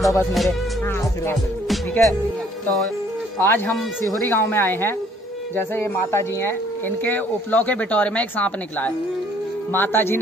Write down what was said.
बस मेरे ठीक है। तो आज हम सिहोरी गांव में आए हैं। जैसे ये माता जी हैं, इनके उपलों के बिटौरे में एक सांप निकला है। माता जी।